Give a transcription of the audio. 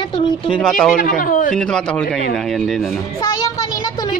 Tuloy-tuloy. Sino tumatahol ka? Sino tumatahol kanina? Yan din, ano? Sayang kanina tuloy.